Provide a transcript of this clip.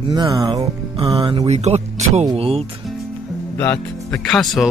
Now, and we got told that the castle